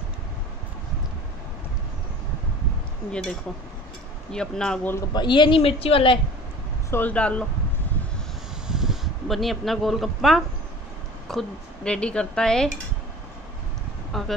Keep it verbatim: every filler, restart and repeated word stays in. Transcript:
ये देखो, ये अपना गोलगप्पा, ये नहीं मिर्ची वाला है, सॉस डाल लो। बनी अपना गोलगप्पा खुद रेडी करता है। अगर।